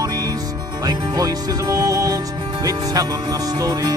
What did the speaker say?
Like voices of old, they tell them their stories.